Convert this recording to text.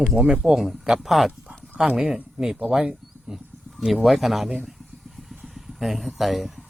หัวแม่โป้งกับผ้าข้างนี้หนีบเอาไว้ หนีบเอาไว้ขนาดนี้ ใส่